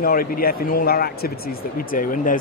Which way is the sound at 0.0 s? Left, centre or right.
Left.